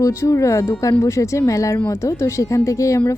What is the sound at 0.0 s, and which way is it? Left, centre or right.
Speech, left.